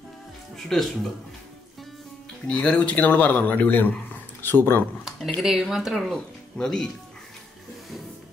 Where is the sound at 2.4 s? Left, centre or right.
Centre; by 4.9 s left.